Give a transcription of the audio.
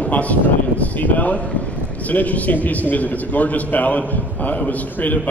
Australian Sea Ballad. It's an interesting piece of music. It's a gorgeous ballad. It was created